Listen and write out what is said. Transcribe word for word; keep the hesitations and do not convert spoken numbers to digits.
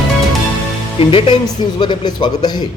India times न्यूजमध्ये आपले स्वागत आहे.